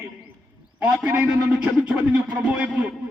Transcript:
పాపినైనా నన్ను క్షమించమని నీవు ప్రభు వైపు.